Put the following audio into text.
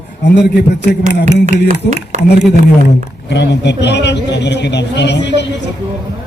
అందరికీ ప్రత్యేకమైన అభినందన తెలియజేస్తూ అందరికీ ధన్యవాదాలు. గ్రామం తరఫున అందరికీ నమస్కారం.